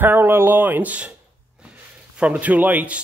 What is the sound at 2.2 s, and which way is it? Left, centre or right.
Speech, right.